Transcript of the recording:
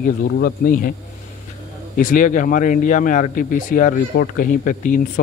की ज़रूरत नहीं है, इसलिए कि हमारे इंडिया में RT-PCR report कहीं पे 300।